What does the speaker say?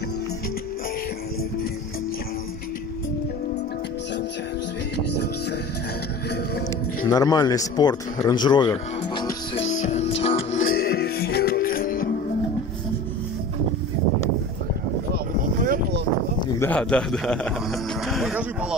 Нормальный спорт, Range Rover. Да. Покажи.